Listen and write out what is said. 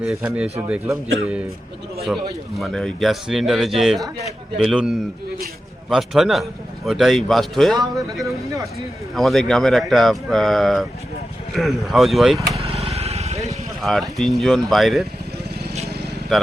এখানে এসে দেখলাম যে সব মানে ওই গ্যাস সিলিন্ডারে যে বেলুন বাস্ট হয় না, ওইটাই বাস্ট হয়ে আমাদের গ্রামের একটা হাউস ওয়াইফ আর তিনজন বাইরের। তারা।